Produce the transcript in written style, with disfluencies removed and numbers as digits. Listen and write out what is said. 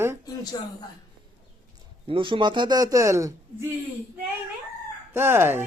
ইনশাল্লাহ। নুসু মাথায় দেয় তেল? জি। তাই?